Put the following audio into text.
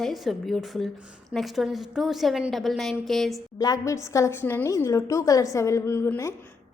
So beautiful. Next one 2799K black beads collection అండి. ఇందులో two colours అవైలబుల్గా ఉన్నాయి.